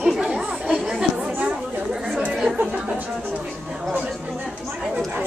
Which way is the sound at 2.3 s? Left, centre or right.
Centre.